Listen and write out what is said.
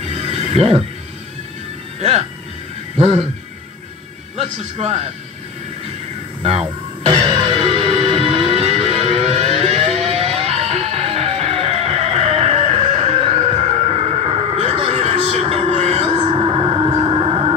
Yeah. Yeah. Let's subscribe. Now. You ain't gonna hear that shit nowhere else.